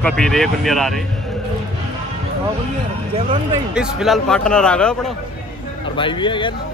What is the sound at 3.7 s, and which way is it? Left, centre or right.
Speech, centre.